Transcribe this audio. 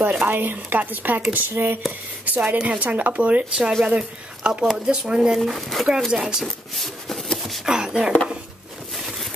But I got this package today, so I didn't have time to upload it, so I'd rather upload this one than the Grabzags. There.